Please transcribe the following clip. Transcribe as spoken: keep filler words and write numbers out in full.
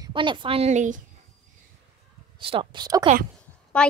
When it finally stops. Okay, bye.